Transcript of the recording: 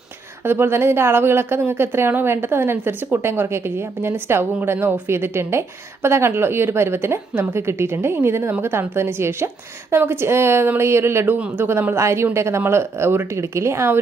അതുപോലെ തന്നെ ഇതിന്റെ അളവുകളൊക്കെ നിങ്ങൾക്ക് എത്രയാണോ വേണ്ടത് അതിനനുസരിച്ച് കൂട്ടുകയും കുറയ്ക്കുകയൊക്കെ ചെയ്യാം. അപ്പോൾ ഞാൻ സ്റ്റൗവും കൂടെ ഒന്ന് ഓഫ് ചെയ്തിട്ടുണ്ട്. അപ്പോൾ അതാ കണ്ടല്ലോ, ഈ ഒരു പരുവത്തിന് നമുക്ക് കിട്ടിയിട്ടുണ്ട്. ഇനി ഇതിന് നമുക്ക് തണുത്തതിന് ശേഷം നമുക്ക് നമ്മൾ ഈ ഒരു ലഡുവും ഇതൊക്കെ നമ്മൾ അരി ഉണ്ടൊക്കെ നമ്മൾ ഉരുട്ടിയെടുക്കില്ലേ, ആ ഒരു